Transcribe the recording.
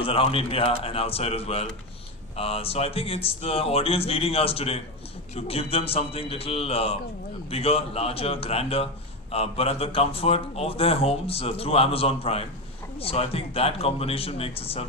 Around India and outside as well. So I think it's the audience leading us today to give them something little bigger, larger, grander, but at the comfort of their homes through Amazon Prime. So I think that combination makes itself.